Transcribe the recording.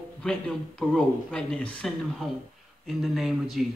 Grant them parole right now and send them home in the name of Jesus.